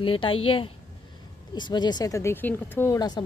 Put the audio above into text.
Late आई है इस वजह से। तो देखिए इनको थोड़ा सा।